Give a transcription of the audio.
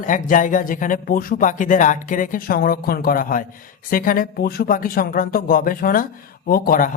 এক জায়গা যেখানে পশু পাখিদের আটকে রেখে সংরক্ষণ করা হয়, সেখানে পশু পাখি সংক্রান্ত গবেষণা ও করা হয়।